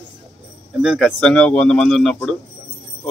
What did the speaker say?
ఎందుకంటే ఖచ్చితంగా ఒక 100 మంది ఉన్నప్పుడు.